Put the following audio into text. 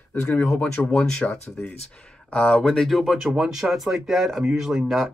There's going to be a whole bunch of one-shots of these. When they do a bunch of one-shots like that, I'm usually not